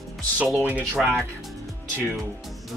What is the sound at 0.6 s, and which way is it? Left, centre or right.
Speech, centre.